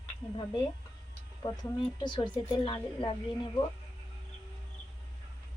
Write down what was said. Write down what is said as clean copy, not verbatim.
এভাবে প্রথমে একটু সরষে তেল লাগিয়ে নেব।